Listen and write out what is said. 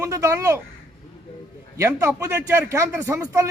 ఉంది దానిలో? ఎంత అప్పు తెచ్చారు కేంద్ర సంస్థల?